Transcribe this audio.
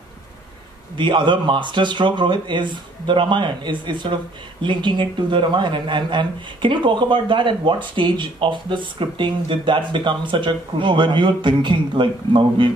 The other masterstroke, Rohit, is the Ramayana, is sort of linking it to the Ramayana. And can you talk about that? At what stage of the scripting did that become such a crucial? No, when we were thinking, like now we